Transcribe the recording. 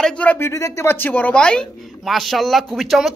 আরেক জোড়া বিউটি দেখতে পাচ্ছি বড় ভাই, মাশাআল্লাহ খুবই চমৎকার।